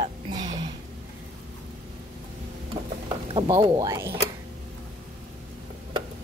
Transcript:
Good boy.